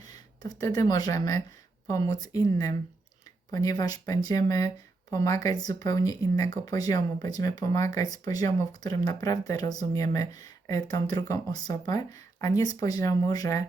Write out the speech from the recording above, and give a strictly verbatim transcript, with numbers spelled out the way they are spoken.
To wtedy możemy pomóc innym, ponieważ będziemy pomagać z zupełnie innego poziomu. Będziemy pomagać z poziomu, w którym naprawdę rozumiemy tą drugą osobę, a nie z poziomu, że